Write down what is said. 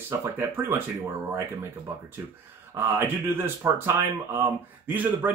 Stuff like that. Pretty much anywhere where I can make a buck or two. I do this part-time. These are the bread.